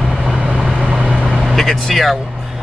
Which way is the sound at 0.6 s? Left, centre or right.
Right.